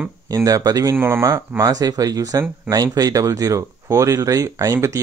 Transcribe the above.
இந்த பதிவின் மூலமாக Massey Ferguson 9500 4 wheel drive 50.